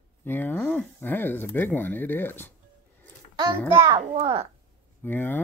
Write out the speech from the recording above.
Yeah, that is a big one. It is. And that one. Yeah.